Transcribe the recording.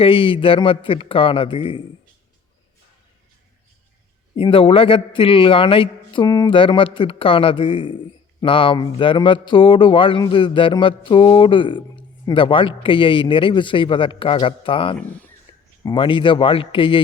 தர்மத்திற்கானது. இந்த உலகத்தில் அனைத்தும் தர்மத்திற்கானது. நாம் தர்மத்தோடு வாழ்ந்து தர்மத்தோடு இந்த வாழ்க்கையை நிறைவு செய்வதற்காகத்தான் மனித வாழ்க்கையை.